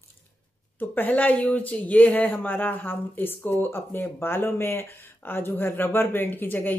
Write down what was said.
तो पहला यूज ये है हमारा, हम इसको अपने बालों में जो है रबर बैंड की जगह।